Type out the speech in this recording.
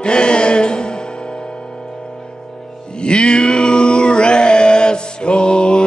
You rascal.